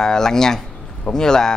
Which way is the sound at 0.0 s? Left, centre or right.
Centre.